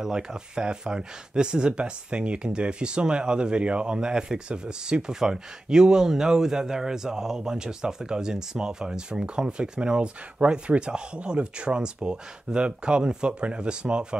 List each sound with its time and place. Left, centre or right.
0.0 s speech: centre